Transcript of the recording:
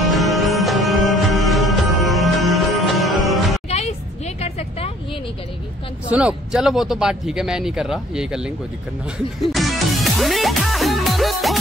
Guys ये कर सकता है, ये नहीं करेगी। सुनो चलो वो तो बात ठीक है, मैं नहीं कर रहा, यही कर लेंगे, कोई दिक्कत ना।